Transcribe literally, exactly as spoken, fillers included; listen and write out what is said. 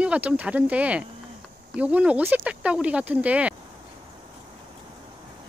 종류가 좀 다른데 요거는 오색 딱따구리 같은데.